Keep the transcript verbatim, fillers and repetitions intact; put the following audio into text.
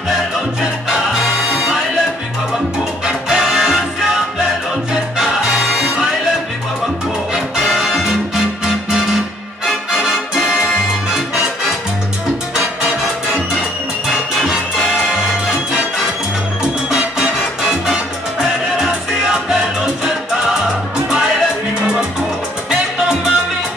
Del ochenta, baile mi guaguancó. Generación del ochenta, baile mi guaguancó. Generación del ochenta, baile mi guaguancó. Esto mami.